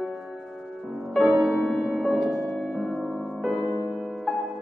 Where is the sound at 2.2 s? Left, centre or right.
Left.